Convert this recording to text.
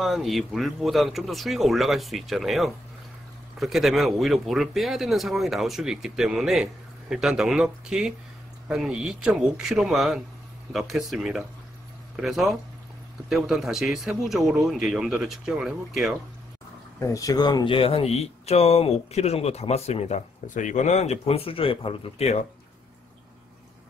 이 물보다는 좀 더 수위가 올라갈 수 있잖아요. 그렇게 되면 오히려 물을 빼야 되는 상황이 나올 수도 있기 때문에 일단 넉넉히 한 2.5kg만 넣겠습니다. 그래서 그때부터는 다시 세부적으로 이제 염도를 측정을 해볼게요. 네, 지금 이제 한 2.5kg 정도 담았습니다. 그래서 이거는 이제 본수조에 바로 둘게요.